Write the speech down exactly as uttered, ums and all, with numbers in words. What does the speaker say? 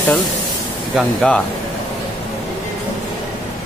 Hotel Ganga.